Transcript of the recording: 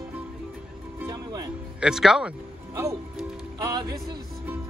Tell me when. It's going. Oh, this is.